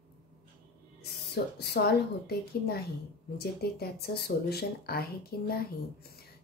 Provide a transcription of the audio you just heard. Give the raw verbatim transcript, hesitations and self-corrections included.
सो solve होते की नाही, म्हणजे ते त्याचं सोल्युशन आहे की नाही.